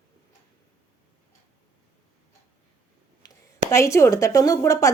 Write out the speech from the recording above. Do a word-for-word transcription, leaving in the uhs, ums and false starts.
തയ്ച്ചു കൊടുത്തിട്ട് ഒന്നും കൂടെ.